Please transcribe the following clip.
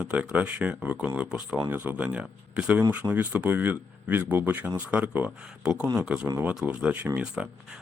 Та краще виконували поставлені завдання. Після вимушеного відступу від військ Болбочана з Харкова полковника звинуватили у здачі міста.